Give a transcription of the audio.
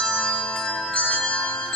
(no speech)